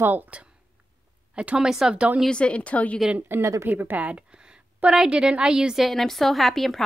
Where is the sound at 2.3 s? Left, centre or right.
Left.